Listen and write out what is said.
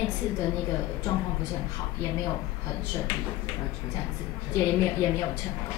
那次的那个状况不是很好，也没有很顺利，这样子也没有成功。